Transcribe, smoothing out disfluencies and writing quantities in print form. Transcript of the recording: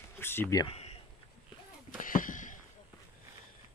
К себе.